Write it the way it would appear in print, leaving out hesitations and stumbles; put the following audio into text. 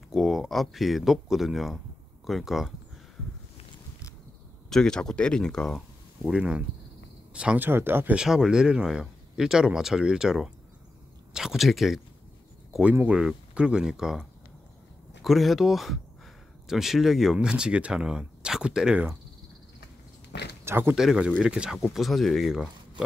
낮고 앞이 높거든요. 그러니까 저기 자꾸 때리니까 우리는 상차할 때 앞에 샵을 내려놔요. 일자로 맞춰줘, 일자로. 자꾸 저렇게 고이목을 긁으니까. 그래 해도 좀 실력이 없는 지게차는 자꾸 때려요. 자꾸 때려가지고 이렇게 자꾸 부서져요, 여기가.